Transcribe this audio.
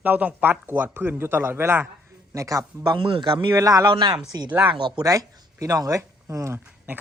ลาวต้องปัดกวาดพื้นอยู่ตลอดเวลานะครับ บางมื้อก็มีเวลาลาวน้ำสีดล้างออกผู้ใด พี่น้องเอ้ย นะ